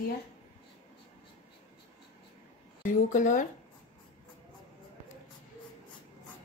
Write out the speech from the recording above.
Blue color.